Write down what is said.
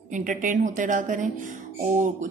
Entertain होते रहा करें और।